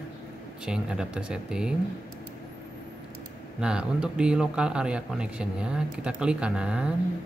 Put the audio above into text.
Change adapter setting. Nah, untuk di local area connection-nya kita klik kanan.